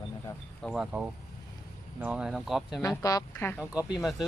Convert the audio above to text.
นะครับ เพราะว่าเขา น้องอะไรน้องก๊อฟใช่ไหม น้องก๊อฟค่ะ น้องก๊อฟปี้มาซื้อ